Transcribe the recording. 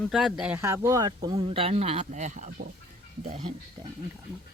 কোনটা দেখাবো আর কোনটা না দেখাবো। দেখেন ট্যাংরা মাছ।